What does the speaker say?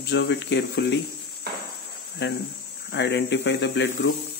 Observe it carefully and identify the blood group.